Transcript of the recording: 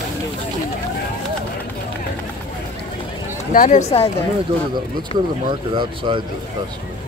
The other side there. I'm gonna go to the. Let's go to the market outside the festival.